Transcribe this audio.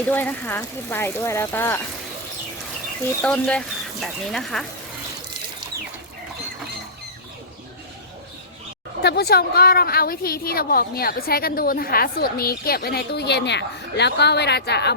ด้วยนะคะ ที่ใบด้วยแล้วก็ ที่ต้นด้วยค่ะ แบบนี้นะคะ ท่านผู้ชมก็ลองเอาวิธีที่เราบอกเนี่ยไปใช้กันดูนะคะ สูตรนี้เก็บไว้ในตู้เย็นเนี่ย แล้วก็เวลาจะเอา